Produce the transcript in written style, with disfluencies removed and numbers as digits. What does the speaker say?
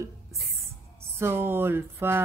Sol, fa.